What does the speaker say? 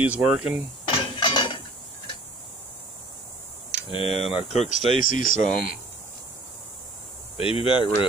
Working. And I cooked Stacy some baby back ribs.